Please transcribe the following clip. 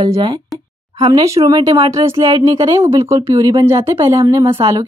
जाए। हमने शुरू में टमाटर इसलिए ऐड नहीं करे, वो बिल्कुल प्यूरी बन जाते। पहले हमने मसालों।